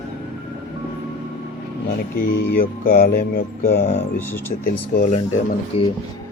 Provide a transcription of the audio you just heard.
మనకి ఈ యొక్క ఆలయం యొక్క విశిష్టత తెలుసుకోవాలంటే మనకి.